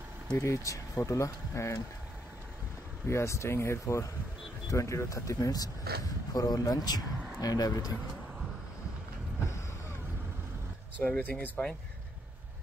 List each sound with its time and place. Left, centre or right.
0.3 s speech: left
3.1 s speech: left
11.0 s speech: left